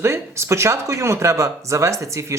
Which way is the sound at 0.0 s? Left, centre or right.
Right.